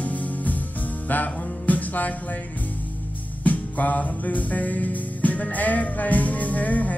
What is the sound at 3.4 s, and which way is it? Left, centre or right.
Music, left.